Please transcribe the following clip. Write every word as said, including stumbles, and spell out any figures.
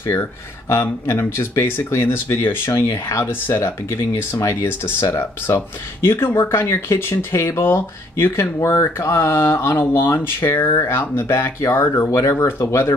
Um, and I'm just basically in this video showing you how to set up and giving you some ideas to set up. So you can work on your kitchen table, you can work uh, on a lawn chair out in the backyard or whatever if the weather